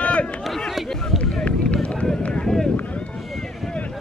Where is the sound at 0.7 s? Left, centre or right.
Centre.